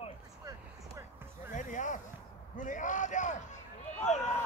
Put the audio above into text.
Get ready, Ash. Run it hard, Ash.